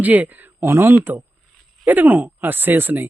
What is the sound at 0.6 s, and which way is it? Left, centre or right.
Speech, right.